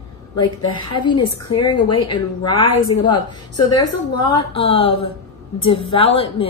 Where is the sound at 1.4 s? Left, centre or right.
Left.